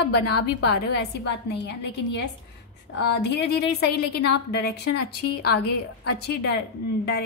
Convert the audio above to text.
आप बना भी पा रहे हो, ऐसी बात नहीं है, लेकिन यस धीरे धीरे ही सही, लेकिन आप डायरेक्शन अच्छी आगे अच्छी।